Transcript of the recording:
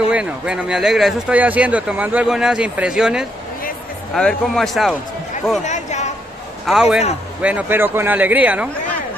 Bueno, me alegra. Eso estoy haciendo, tomando algunas impresiones. A ver cómo ha estado. Ah, bueno, pero con alegría, ¿no?